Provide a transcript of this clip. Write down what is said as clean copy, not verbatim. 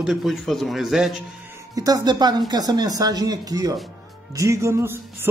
Depois de fazer um reset e está se deparando com essa mensagem aqui, ó. Diga-nos.